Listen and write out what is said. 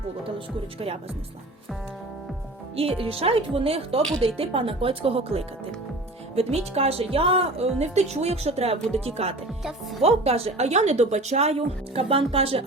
Було, та лиш курочка ряба знесла. І рішають вони, хто буде йти пана Коцького кликати. Ведмідь каже: "Я не втечу, якщо треба буде тікати". Вовк каже: "А я не добачаю". Кабан каже,